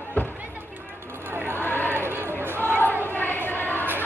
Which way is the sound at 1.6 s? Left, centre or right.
Left.